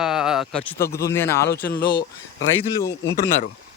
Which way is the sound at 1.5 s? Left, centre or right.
Left.